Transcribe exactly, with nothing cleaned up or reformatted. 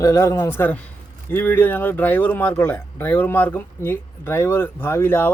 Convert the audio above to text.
എല്ലാവർക്കും നമസ്കാരം. ഈ വീഡിയോ ഞങ്ങൾ ഡ്രൈവർമാർക്കുള്ള ഡ്രൈവർമാർക്കും ഇനി ഡ്രൈവർ ഭാവിയിലാവാൻ.